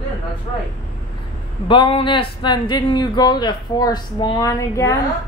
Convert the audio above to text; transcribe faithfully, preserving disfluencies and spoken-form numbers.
In, that's right. Bonus, then didn't you go to Forest Lawn again? Yeah.